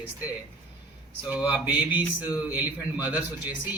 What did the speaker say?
చేస్తే, సో ఆ babies elephant mothers వచ్చేసి.